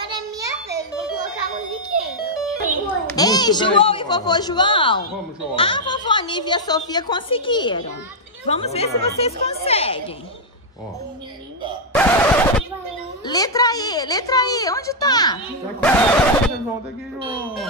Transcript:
Agora é minha vez, vou colocar a musiquinha. Ei, João e vovô João. Vamos, João. A vovó Nívia e a Sofia conseguiram. Vamos ver se vocês conseguem. Ó. Letra E, onde tá? Tá aqui, João, tá aqui, João.